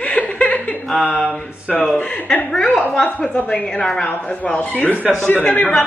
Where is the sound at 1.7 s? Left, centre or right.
Centre.